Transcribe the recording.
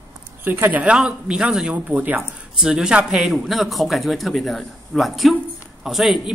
所以看起来，然后米糠层全部剥掉，只留下胚乳，那个口感就会特别的软 Q。好，所以一。